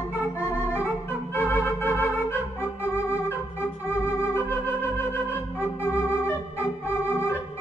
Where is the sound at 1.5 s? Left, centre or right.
Left.